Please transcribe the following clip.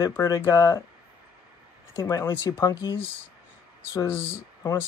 Bitbird I got, I think my only two Punkies. This was, I want to